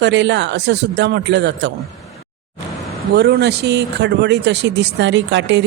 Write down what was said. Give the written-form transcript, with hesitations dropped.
करेला असं सुद्धा म्हटलं जातं. वरून अशी खडबडीत अशी दिसणारी काटेरी.